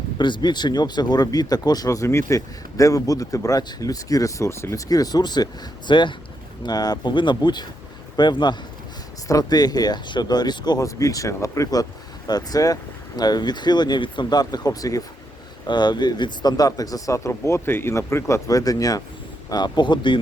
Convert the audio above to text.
При збільшенні обсягу робіт також розуміти, де ви будете брати людські ресурси. Людські ресурси — це повинна бути певна стратегія щодо різкого збільшення. Наприклад, це відхилення від стандартних обсягів, від стандартних засад роботи і, наприклад, ведення погодинних.